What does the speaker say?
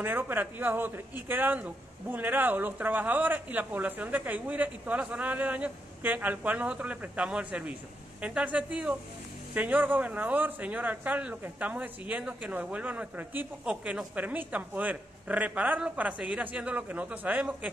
Poner operativas otras y quedando vulnerados los trabajadores y la población de Caigüire y toda la zona aledaña al cual nosotros le prestamos el servicio. En tal sentido, señor gobernador, señor alcalde, lo que estamos exigiendo es que nos devuelvan nuestro equipo o que nos permitan poder repararlo para seguir haciendo lo que nosotros sabemos que